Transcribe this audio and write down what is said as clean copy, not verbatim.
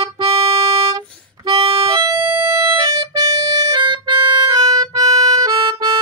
(no speech)